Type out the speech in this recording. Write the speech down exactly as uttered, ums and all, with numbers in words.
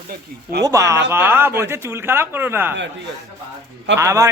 ও বাবা, বলছে চুল খারাপ করো না। আবার।